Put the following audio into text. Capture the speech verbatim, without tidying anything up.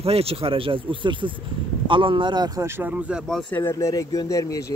Ortaya çıkaracağız. Usursuz alanları arkadaşlarımıza, bal severlere göndermeyeceğiz.